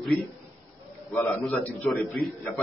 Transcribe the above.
Prix. Voilà, nous attribuons les prix. Il n'y a pas.